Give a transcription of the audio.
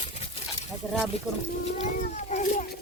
नाहीतर राबडी करून.